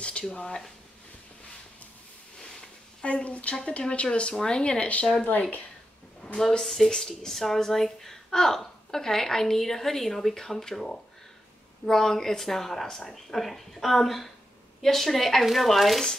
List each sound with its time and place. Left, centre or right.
0.0 s speech: centre
3.0 s speech: left
6.2 s a woman's voice: centre
6.6 s a woman's voice: centre